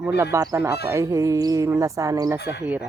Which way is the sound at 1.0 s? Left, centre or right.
Right.